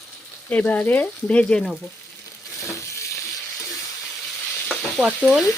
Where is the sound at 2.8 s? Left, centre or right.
Left.